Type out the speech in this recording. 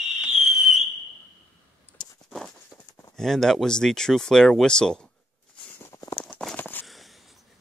And that was the TruFlare whistle.